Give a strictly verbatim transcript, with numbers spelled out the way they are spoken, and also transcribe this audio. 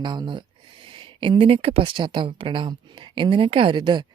ഉണ്ടാവുന്നത്. എന്തിനൊക്കെ പശ്ചാത്താപപ്പെടാം, എന്തിനൊക്കെ അരുത്.